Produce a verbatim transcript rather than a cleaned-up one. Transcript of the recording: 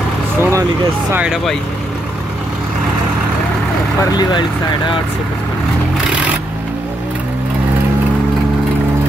Sonalika side है भाई, परली वाली साइड है आठ सौ पचपन।